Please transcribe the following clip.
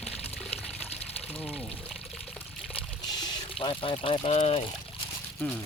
โอ้ ไป ไป ไป ไป